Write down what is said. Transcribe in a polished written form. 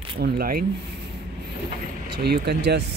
Online. So you can just